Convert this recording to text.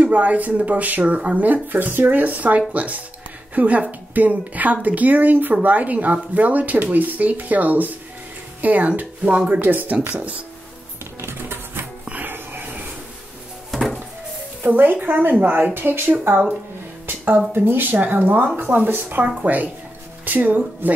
Rides in the brochure are meant for serious cyclists who have the gearing for riding up relatively steep hills and longer distances. The Lake Herman ride takes you out of Benicia along Columbus Parkway to